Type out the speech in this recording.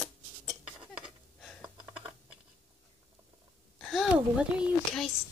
Oh, what are you guys